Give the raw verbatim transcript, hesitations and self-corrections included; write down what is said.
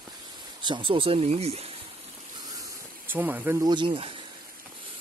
享受森林浴，充满芬多精啊！